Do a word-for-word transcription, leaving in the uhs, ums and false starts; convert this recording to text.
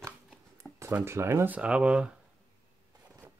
Zwar ein kleines, aber